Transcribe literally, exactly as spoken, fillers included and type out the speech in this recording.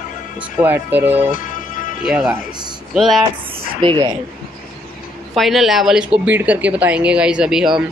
इसको ऐड करो। या guys let's begin. Final level इसको बीट करके बताएंगे गाइस अभी हम।